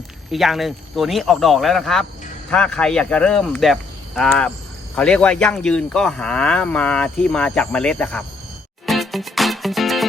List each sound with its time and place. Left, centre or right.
0.3 s speech: centre
8.9 s music: centre